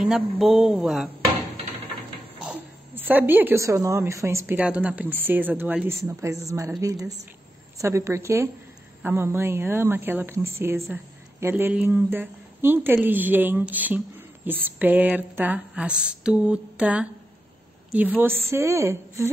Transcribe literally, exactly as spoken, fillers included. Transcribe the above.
Boa. Sabia que o seu nome foi inspirado na princesa do Alice no País das Maravilhas? Sabe por quê? A mamãe ama aquela princesa. Ela é linda, inteligente, esperta, astuta. E você